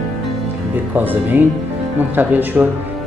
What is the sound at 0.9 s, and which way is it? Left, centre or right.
A man's voice, right.